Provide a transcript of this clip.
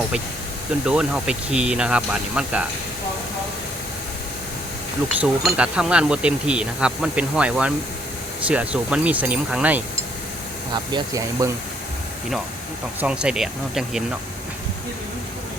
ไป โดนๆเฮาไปขี่นะครับบาดนี้มันก็ ลูกสูบมันก็ทำงานบ่เต็มที่นะครับ มันเป็นห้อยว่า เสือสูบมันมีสนิมข้างใน นะครับเดี๋ยวสิให้เบิ่ง พี่น้องต้องส่องใส่แดดเนาะจังเห็นเนาะ